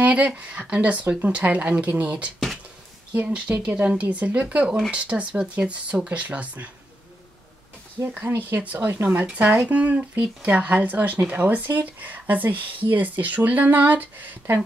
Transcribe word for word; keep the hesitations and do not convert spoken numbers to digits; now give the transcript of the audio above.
Nähte an das Rückenteil angenäht. Hier entsteht ja dann diese Lücke und das wird jetzt zugeschlossen. Hier kann ich jetzt euch nochmal zeigen, wie der Halsausschnitt aussieht. Also hier ist die Schulternaht, dann